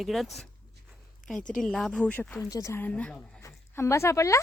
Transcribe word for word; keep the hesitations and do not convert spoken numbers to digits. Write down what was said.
वेगळंच काहीतरी लाभ होऊ शकतो यांच्या झाडांना. आंबा सापडला.